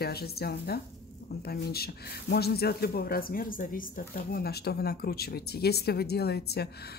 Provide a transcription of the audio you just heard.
Пряжи сделан, да? Он поменьше. Можно сделать любого размера, зависит от того, на что вы накручиваете. Если вы делаете